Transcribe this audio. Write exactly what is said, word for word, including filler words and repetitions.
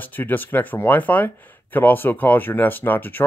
To disconnect from Wi-Fi. Could also cause your Nest not to charge.